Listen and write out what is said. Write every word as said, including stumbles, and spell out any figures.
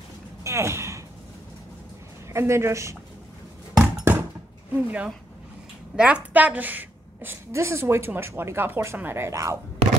And then just, you know, after that, just, this is way too much water. You gotta pour some of it out.